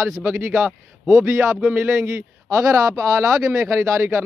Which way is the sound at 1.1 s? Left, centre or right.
Right.